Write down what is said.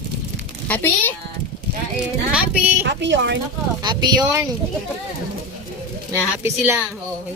Happy? Happy? Happy yarn. Happy yarn. Na happy sila. Oh.